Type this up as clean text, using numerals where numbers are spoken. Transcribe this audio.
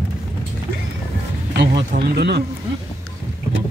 Oha, tamam da na.